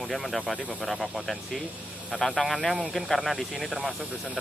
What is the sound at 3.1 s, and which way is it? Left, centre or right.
Speech, centre.